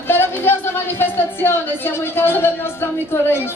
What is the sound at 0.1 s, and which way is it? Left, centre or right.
A woman's voice, left.